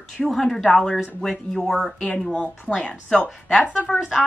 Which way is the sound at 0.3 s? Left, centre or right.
Centre.